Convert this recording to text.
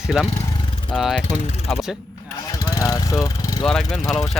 ছিলাম, এখন আবার। সো দোয়া রাখবেন, ভালোবাসা।